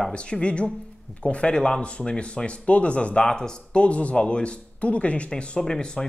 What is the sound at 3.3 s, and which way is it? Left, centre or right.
Speech, centre.